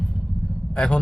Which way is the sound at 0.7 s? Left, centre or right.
Left.